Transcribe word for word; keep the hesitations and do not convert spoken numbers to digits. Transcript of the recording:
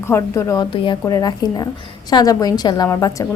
ঘর দোর অত ইয়া করে রাখি না, সাজাবো ইনশাল্লাহ আমার বাচ্চাগুলো।